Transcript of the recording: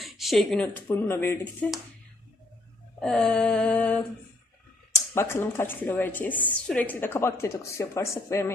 Şey günü bununla birlikte. Bakalım kaç kilo vereceğiz. Sürekli de kabak detoksu yaparsak vermeyi.